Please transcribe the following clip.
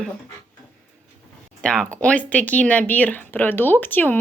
Так, ось такий набір продуктів.